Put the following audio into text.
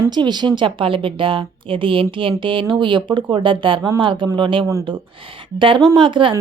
మంచి విషయం చెప్పాలి బిడ్డ. అది ఏంటి అంటే, నువ్వు ఎప్పుడు కూడా ధర్మ మార్గంలోనే ఉండు. ధర్మ